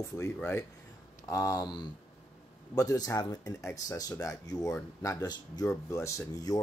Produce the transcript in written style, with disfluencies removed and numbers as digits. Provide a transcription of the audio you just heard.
Hopefully, right? But to just have them in excess so that you are not just you're blessed and your